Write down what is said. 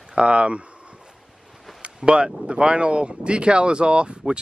But the vinyl decal is off, which